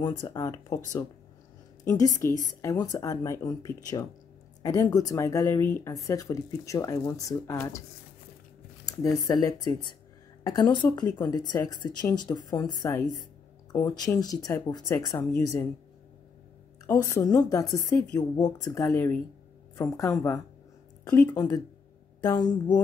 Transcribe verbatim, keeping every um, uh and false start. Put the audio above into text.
Want to add pops up. In this case, I want to add my own picture. I then go to my gallery and search for the picture I want to add, then select it. I can also click on the text to change the font size or change the type of text I'm using. Also, note that to save your work to gallery from Canva, click on the downward